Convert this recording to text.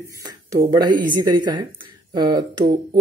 तो बड़ा ही ईजी तरीका है। तो।